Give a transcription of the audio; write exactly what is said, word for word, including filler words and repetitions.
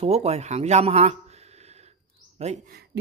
Số của hãng Yamaha. Đấy.